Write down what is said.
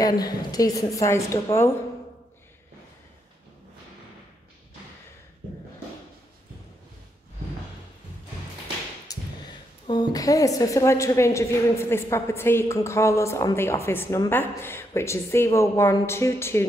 Again, decent sized double. Okay, so if you'd like to arrange a viewing for this property, you can call us on the office number, which is 01229.